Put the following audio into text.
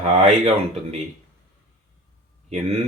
హాయిగా ఉంటుంది.